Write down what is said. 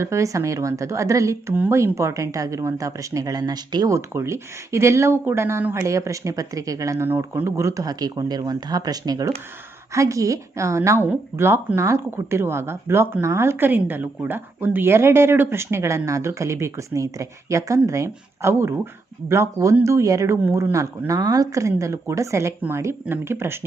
ಸ್ವಲ್ಪವೇ ಸಮಯ ಇರುವಂಥದ್ದು. ಅದರಲ್ಲಿ ತುಂಬ ಇಂಪಾರ್ಟೆಂಟ್ ಆಗಿರುವಂಥ ಪ್ರಶ್ನೆಗಳನ್ನಷ್ಟೇ ಓದ್ಕೊಳ್ಳಿ. ಇದೆಲ್ಲವೂ ಕೂಡ ನಾನು ಹಳೆಯ ಪ್ರಶ್ನೆ ಪತ್ರಿಕೆಗಳನ್ನು ನೋಡಿಕೊಂಡು ಗುರುತು ಹಾಕಿಕೊಂಡಿರುವಂತಹ ಪ್ರಶ್ನೆಗಳು. ಹಾಗೆಯೇ ನಾವು ಬ್ಲಾಕ್ 4 ಕೊಟ್ಟಿರುವಾಗ ಬ್ಲಾಕ್ 4ರಿಂದಲೂ ಕೂಡ ಒಂದು ಎರಡೆರಡು ಪ್ರಶ್ನೆಗಳನ್ನಾದರೂ ಕಲಿಬೇಕು ಸ್ನೇಹಿತರೆ. ಯಾಕಂದರೆ ಅವರು ಬ್ಲಾಕ್ 1, 2, 3, 4 ನಾಲ್ಕರಿಂದಲೂ ಕೂಡ ಸೆಲೆಕ್ಟ್ ಮಾಡಿ ನಮಗೆ ಪ್ರಶ್ನೆ.